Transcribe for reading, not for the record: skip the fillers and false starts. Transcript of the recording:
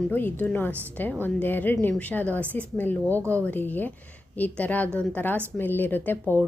ಇದನ್ನು ಅಷ್ಟೇ ಒಂದೆರಡು ನಿಮಿಷ ಅದು ಹಸಿ ಸ್ಮೆಲ್ ಹೋಗೋವರೆಗೆ ಈ ಥರ ಅದೊಂಥರ ಸ್ಮೆಲ್ ಇರುತ್ತೆ.